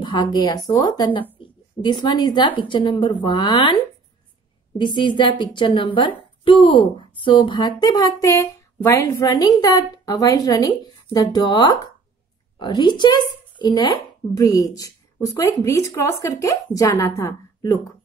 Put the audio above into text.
भाग गया। So this one is the picture number 1, this is the picture number 2. So भागते भागते while running the dog reaches in a bridge. उसको एक bridge cross करके जाना था। Look.